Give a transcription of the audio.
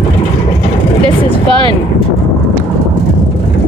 This is fun.